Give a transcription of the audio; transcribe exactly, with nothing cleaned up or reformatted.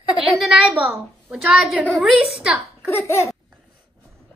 And an eyeball, which I just restuck.